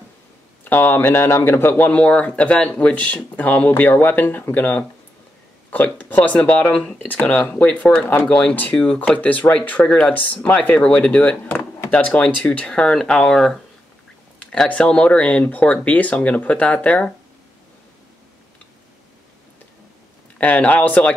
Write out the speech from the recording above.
And then I'm going to put one more event, which will be our weapon. I'm going to click the plus in the bottom. It's going to wait for it. I'm going to click this right trigger. That's my favorite way to do it. That's going to turn our XL motor in port B, so I'm going to put that there. And I also like